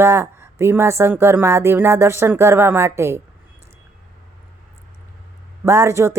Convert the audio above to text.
ભીમાશંકર મહાદેવના દર્શન કરવા માટે. 12 જ્યોતિ.